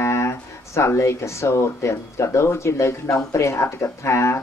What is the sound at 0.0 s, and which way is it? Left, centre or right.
Speech, left.